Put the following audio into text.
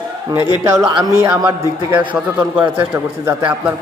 এটা হলো আমি আমার দিক থেকে সচেতন করার চেষ্টা করছি যাতে আপনার।